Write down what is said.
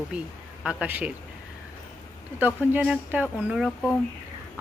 ছবি আকাশের, তো তখন যেন একটা অন্যরকম।